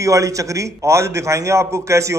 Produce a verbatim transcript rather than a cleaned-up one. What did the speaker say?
वाली चक्री आज दिखाएंगे आपको कैसी।